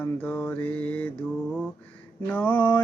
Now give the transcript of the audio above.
দু।